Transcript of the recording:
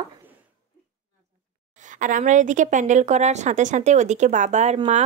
আর আমরা এদিকে প্যান্ডেল করার সাথে সাথে ওদিকে বাবা আর মা।